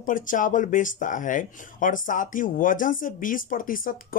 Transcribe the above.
पर चावल बेचता है और साथ ही वजन से 20%